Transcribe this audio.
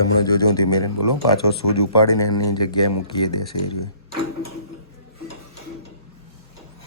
હમણાં જોજો, હું ધીમે રહીને બોલો, પાછો સૂજ ઉપાડીને એની જગ્યાએ મૂકી દેશે એ રહ્યું.